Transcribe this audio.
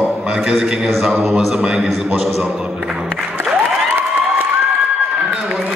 Markaziy kengash zali bo'lmasa, men boshqa zal topib beraman.